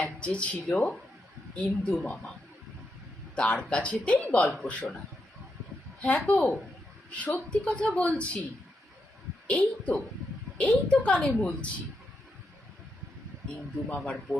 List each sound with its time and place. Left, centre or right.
0.2 s a woman's voice: centre
3.3 s a woman's voice: centre
4.4 s speech: centre
4.7 s a woman's voice: centre
6.0 s a woman's voice: centre
9.5 s a woman's voice: centre
13.9 s a woman's voice: centre